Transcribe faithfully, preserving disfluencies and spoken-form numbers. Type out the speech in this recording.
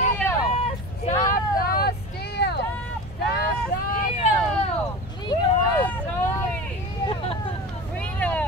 Stop the steal! Stop the steal! Legal votes only! Freedom!